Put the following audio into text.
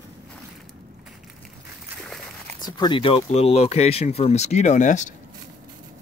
It's a pretty dope little location for a mosquito nest.